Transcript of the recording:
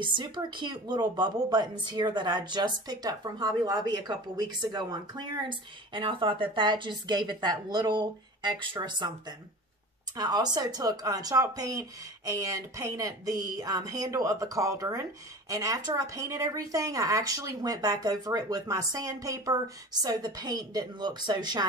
Super cute little bubble buttons here that I just picked up from Hobby Lobby a couple weeks ago on clearance, and I thought that that just gave it that little extra something. I also took chalk paint and painted the handle of the cauldron. And after I painted everything, I actually went back over it with my sandpaper so the paint didn't look so shiny.